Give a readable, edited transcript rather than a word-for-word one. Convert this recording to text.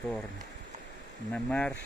Сторону. Не мер.